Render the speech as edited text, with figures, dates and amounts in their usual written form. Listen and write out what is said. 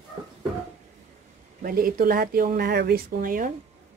Bali, ito lahat yung na-harvest ko ngayon.